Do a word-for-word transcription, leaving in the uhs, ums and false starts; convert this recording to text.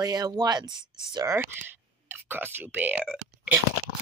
At once, sir. Of course you bear.